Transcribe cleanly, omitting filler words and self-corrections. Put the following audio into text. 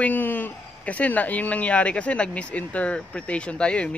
Kasi yung nangyari kasi nag-misinterpretation tayo, eh.